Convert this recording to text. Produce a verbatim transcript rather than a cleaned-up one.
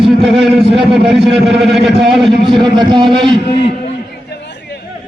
தொகையிலும் சிறப்பு பரிசினை பெறுவதற்கு காலையும் சிறந்த காலை.